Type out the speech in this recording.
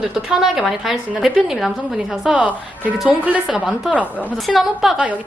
또 편하게 많이 다닐 수 있는 대표님이 남성분이셔서 되게 좋은 클래스가 많더라고요. 그래서 친한 오빠가 여기.